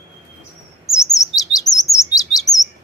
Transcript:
(no speech)